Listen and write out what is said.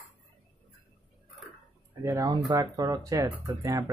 જે રાઉન્ડ ભાગ થોડોક છે તો ત્યાં આપણે.